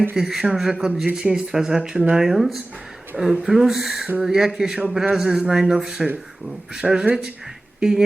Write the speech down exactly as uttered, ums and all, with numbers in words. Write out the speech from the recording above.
Tych książek od dzieciństwa zaczynając, plus jakieś obrazy z najnowszych przeżyć i